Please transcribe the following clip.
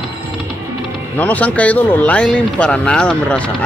No nos han caído los Lightning para nada, mi raza.